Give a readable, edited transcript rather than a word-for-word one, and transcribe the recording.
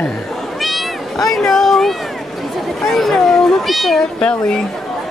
I know. I know. Look at that belly.